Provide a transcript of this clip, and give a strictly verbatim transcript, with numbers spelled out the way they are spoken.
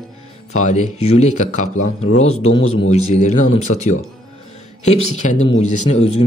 fare, Juleka kaplan, Rose domuz mucizelerini anımsatıyor. Hepsi kendi mucizesine özgün.